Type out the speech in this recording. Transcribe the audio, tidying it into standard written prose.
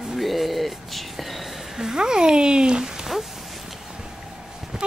Rich. Hi.